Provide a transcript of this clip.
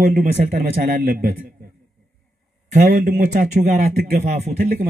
ወንዱ መሰልጠን መቻል አለበት። ከወንድሞቻችሁ ጋር አትገፋፉ። ትልቅ።